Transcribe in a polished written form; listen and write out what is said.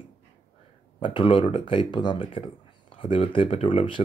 മറ്റുള്ളവരോട് കയ്പ് നാം വെക്കരുത്. ആ ദൈവത്തെ പറ്റിയുള്ള വിഷയത്തിൽ.